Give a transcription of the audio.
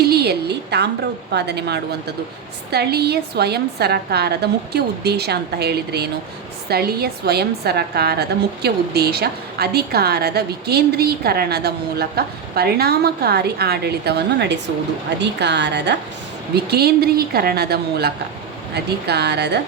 ಚಿಲಿಯಲ್ಲಿ ತಾಮ್ರ ಉತ್ಪಾದನೆ ಮಾಡುವಂಥದ್ದು. ಸ್ಥಳೀಯ ಸ್ವಯಂ ಸರಕಾರದ ಮುಖ್ಯ ಉದ್ದೇಶ ಅಂತ ಹೇಳಿದರೆ ಏನು? ಸ್ಥಳೀಯ ಸ್ವಯಂ ಸರಕಾರದ ಮುಖ್ಯ ಉದ್ದೇಶ ಅಧಿಕಾರದ ವಿಕೇಂದ್ರೀಕರಣದ ಮೂಲಕ ಪರಿಣಾಮಕಾರಿ ಆಡಳಿತವನ್ನು ನಡೆಸುವುದು. ಅಧಿಕಾರದ ವಿಕೇಂದ್ರೀಕರಣದ ಮೂಲಕ, ಅಧಿಕಾರದ.